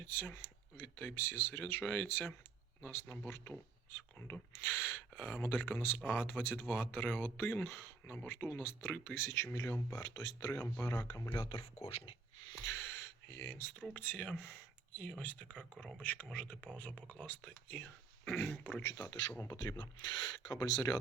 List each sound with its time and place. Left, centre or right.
0.0 s speech: left
10.0 s speech: left
10.5 s speech: left
12.6 s speech: left
18.8 s speech: left